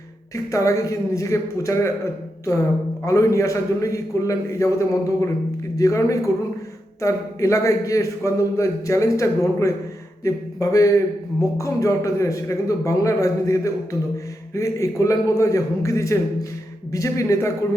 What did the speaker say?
ঠিক তার আগে কি নিজেকে প্রচারের আলোয় নিয়ে আসার জন্যই কি কল্যাণ এই যাবতীয় মন্তব্য করলেন? যে কারণেই করুন, তার এলাকায় গিয়ে সুকান্ত মজুমদার চ্যালেঞ্জটা গ্রহণ করে যেভাবে মোক্ষম জবাবটা দিলেন, সেটা কিন্তু বাংলার রাজনীতিতে অত্যন্ত। এই কল্যাণ বন্দ্যোপাধ্যায় যে হুমকি দিয়েছেন বিজেপি নেতা কর্মী।